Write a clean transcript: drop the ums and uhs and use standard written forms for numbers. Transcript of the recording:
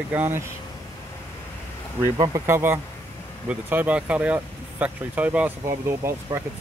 Garnish, rear bumper cover with the tow bar cut out, factory tow bar supplied with all bolts, brackets.